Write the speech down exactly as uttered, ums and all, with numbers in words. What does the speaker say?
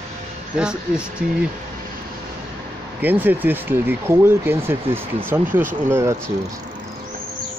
Das ist die Gänsedistel, die Kohl-Gänsedistel, Sonchus oleraceus.